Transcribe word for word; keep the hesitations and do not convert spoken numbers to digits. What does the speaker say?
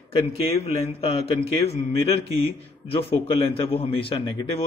Concave lens, concave mirror की जो focal length है वो हमेशा नेगेटिव।